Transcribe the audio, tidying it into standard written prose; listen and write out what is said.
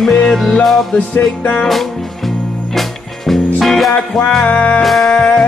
Middle of the shakedown, she got quiet.